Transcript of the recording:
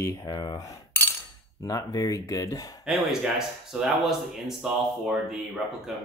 Not very good. Anyways, guys, so that was the install for the replica